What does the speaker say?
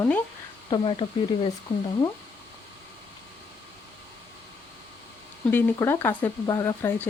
Tomato puree వేసుకుందాము. దీన్ని కూడా కాసేపు బాగా ఫ్రై.